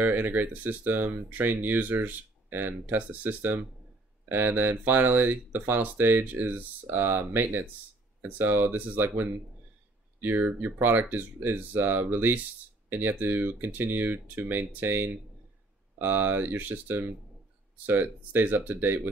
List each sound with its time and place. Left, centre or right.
0.0 s speech: right